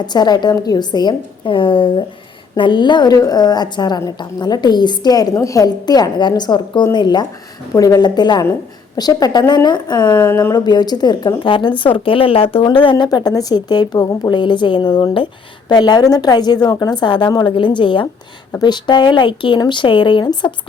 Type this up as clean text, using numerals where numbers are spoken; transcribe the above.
അച്ചാറായിട്ട് നമുക്ക് യൂസ് ചെയ്യാം. നല്ല ഒരു അച്ചാറാണ് കേട്ടോ. നല്ല ടേസ്റ്റി ആയിരുന്നു, ഹെൽത്തിയാണ്. കാരണം സ്വർക്കമൊന്നുമില്ല, പുളിവെള്ളത്തിലാണ്. പക്ഷേ പെട്ടെന്ന് തന്നെ നമ്മൾ ഉപയോഗിച്ച് തീർക്കണം. കാരണം ഇത് സ്വർക്കയിലല്ലാത്തത് കൊണ്ട് തന്നെ പെട്ടെന്ന് ചീത്തയായി പോകും പുളിയിൽ ചെയ്യുന്നത് കൊണ്ട്. അപ്പോൾ എല്ലാവരും ഒന്ന് ട്രൈ ചെയ്ത് നോക്കണം. സാധാ മുളകിലും ചെയ്യാം. അപ്പോൾ ഇഷ്ടമായാൽ ലൈക്ക് ചെയ്യണം, ഷെയർ ചെയ്യണം, സബ്സ്ക്രൈബ്.